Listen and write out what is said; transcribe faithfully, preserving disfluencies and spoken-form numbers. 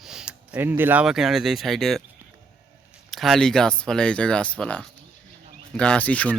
এন্দি lava কিনারে যেই সাইডে খালি গাছপালা, এই যে গাছপালা, গাছই সুন্দর।